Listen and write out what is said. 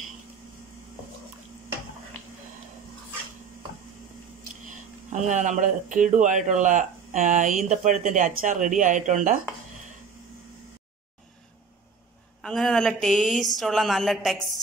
അങ്ങനെ നമ്മുടെ കിടുവായിട്ടുള്ള ഈന്തപ്പഴത്തിന്റെ അച്ചാർ റെഡി ആയിട്ടുണ്ട്. അങ്ങനെ നല്ല ടേസ്റ്റുള്ള നല്ല